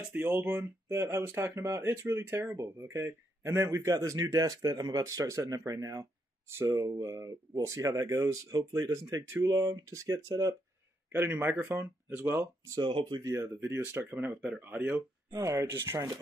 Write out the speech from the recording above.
That's the old one that I was talking about. It's really terrible, okay? And then we've got this new desk that I'm about to start setting up right now. So we'll see how that goes. Hopefully it doesn't take too long to get set up. Got a new microphone as well, so hopefully the videos start coming out with better audio. All right, just trying to